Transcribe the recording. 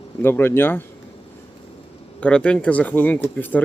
Доброго дня. Коротенько за хвилинку півтори.